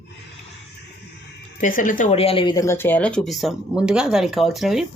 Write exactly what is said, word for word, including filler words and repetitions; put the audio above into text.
పెసర్లతో వడియాలు ఏ విధంగా చేయాలో చూపిస్తాం. ముందుగా దానికి కావాల్సినవి.